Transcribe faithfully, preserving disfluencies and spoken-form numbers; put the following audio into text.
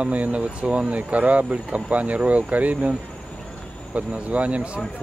Самый инновационный корабль компании Royal Caribbean под названием Symphony.